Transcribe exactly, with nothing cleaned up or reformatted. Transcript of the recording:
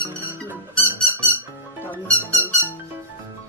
Hmm. Kaon.